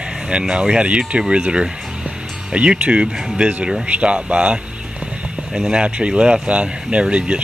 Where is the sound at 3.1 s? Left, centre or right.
Centre.